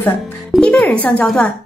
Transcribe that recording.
分，易被人橡胶段。